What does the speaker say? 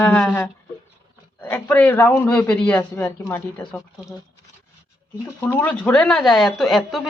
হ্যাঁ হ্যাঁ হ্যাঁ, একবারে রাউন্ড হয়ে বেরিয়ে আসবে আর কি, মাটিটা শক্ত হয়ে। কিন্তু ফুলগুলো ঝরে না যায়, এত এত।